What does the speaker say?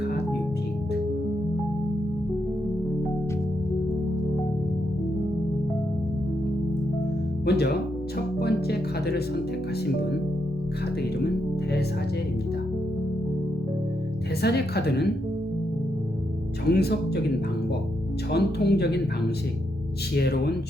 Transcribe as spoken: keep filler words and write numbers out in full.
Card you picked. 먼저 첫 번째 카드를 선택하신 분, 카드 이름은 대사제입니다. 대사제 카드는 정석적인 방법, 전통적인 방식, 지혜로운.